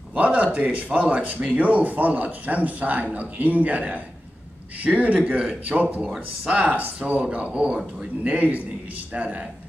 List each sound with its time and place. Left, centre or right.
0.1 s speech: right
6.1 s speech: centre
6.6 s speech: right